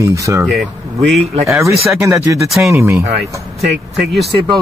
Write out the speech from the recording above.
Me, sir. Yeah, we like every second that you're detaining me. All right, take your seatbelt.